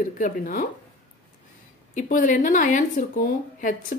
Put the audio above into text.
இருக்குது அப்படின்னா இப்போ இதில் என்னென்ன அயான்ஸ் இருக்கும்? H.